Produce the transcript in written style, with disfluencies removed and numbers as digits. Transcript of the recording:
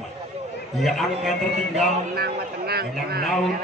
Tiga angka tertinggal. Tenang, tenang, Laut.